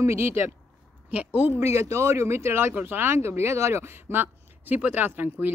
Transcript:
Mi dite che è obbligatorio mettere l'alcol, sarà anche obbligatorio, ma si potrà tranquillamente.